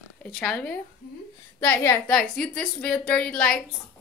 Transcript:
A challenge video? Mm-hmm. Like, yeah, guys, you this video 30 likes.